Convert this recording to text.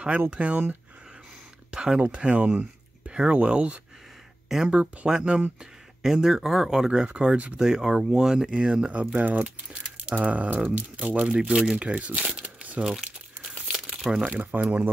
Titletown, Titletown Parallels, Amber Platinum, and there are autograph cards, but they are one in about 11 billion cases. So probably not going to find one of